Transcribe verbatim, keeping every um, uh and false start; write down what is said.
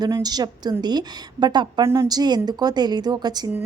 నుంచి చెప్తుంది. బట్ అప్పటి నుంచి ఎందుకో తెలీదు, ఒక చిన్న.